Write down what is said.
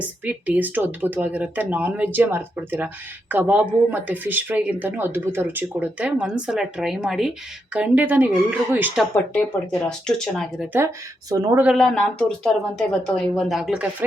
Recipe taste ಅದ್ಭುತವಾಗಿರುತ್ತೆ. ನಾನ್ ವೆಜ್ಜೇ ಮರೆತ್ಬಿಡ್ತೀರ. ಕಬಾಬು ಮತ್ತು fish ಫ್ರೈಗಿಂತನೂ ಅದ್ಭುತ ರುಚಿ ಕೊಡುತ್ತೆ. ಒಂದ್ಸಲ ಟ್ರೈ ಮಾಡಿ, ಖಂಡಿತ ನೀವೆಲ್ರಿಗೂ ಇಷ್ಟಪಟ್ಟೇ ಪಡ್ತೀರ, ಅಷ್ಟು ಚೆನ್ನಾಗಿರುತ್ತೆ. ಸೊ ನೋಡೋದ್ರಲ್ಲ, ನಾನು ತೋರಿಸ್ತಾ ಇರುವಂಥ ಇವತ್ತು ಈ ಒಂದು ಹಾಗಲಕಾಯಿ ಫ್ರೈ.